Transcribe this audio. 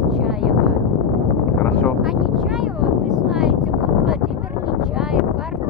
Нечаева. Хорошо. А Нечаева, вы знаете, был Владимир Нечаев, артист.